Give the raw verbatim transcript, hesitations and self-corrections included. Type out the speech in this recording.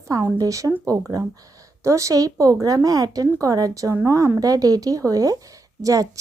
Foundation programme. তো সেই প্রোগ্রামে অ্যাটেন্ড করার জন্য আমরা রেডি হয়ে যাচ্ছি।